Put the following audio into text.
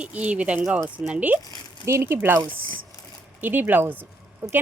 ఈ విధంగా వస్తుందండి. దీనికి బ్లౌజ్, ఇది బ్లౌజ్. ఓకే.